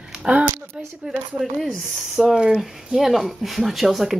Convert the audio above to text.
But basically that's what it is. So yeah, not much else I can